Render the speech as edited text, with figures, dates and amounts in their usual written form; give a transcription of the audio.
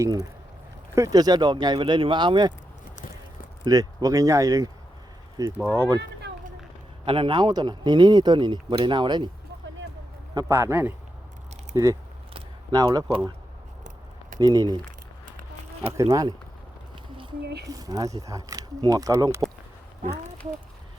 ง เจ้าจะดอกใหญ่ปานใดนี่ มาเอาแม่ เด้ บักใหญ่ๆ หนึ่ง นี่ บ่ มัน อันนั้นเน่าตัวนั้น นี่ นี่ นี่ ต้นนี้นี่ บ่ได้เน่าได้นี่ มาปาดแม่นี่ นี่ดิ เน่าแล้วพวกนั้น นี่ นี่ นี่ เอาขึ้นมานี่ สิถ่าย หมวกก็ลงปุ๊บ นี่